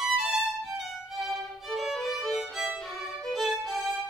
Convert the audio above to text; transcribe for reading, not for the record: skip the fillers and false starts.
(no speech)